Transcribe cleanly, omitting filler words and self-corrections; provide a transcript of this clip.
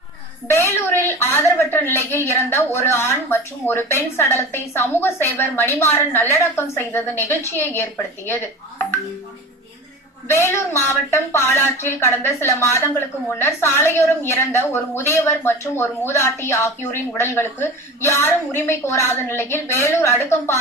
வேலூரில் ஆதரவற்ற நிலையில் இறந்த ஒரு ஆண் மற்றும் ஒரு பெண் சடலத்தை சமூக சேவர் மணிமாறன் நல்லடக்கம் செய்தது நிகழ்ச்சியை ஏற்படுத்தியது. வேலூர் மாவட்டம் பாலாற்றில் கடந்த சில மாதங்களுக்கு முன்னர் சாலையோரம் இறந்த ஒரு முதியவர் மற்றும் ஒரு மூதாட்டி ஆகியோரின் உடல்களுக்கு யாரும் உரிமை கோராத நிலையில் வேலூர் அடுக்கம்பாறை.